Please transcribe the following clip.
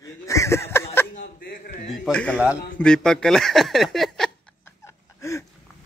Deepak Kalal. Deepak Kalal.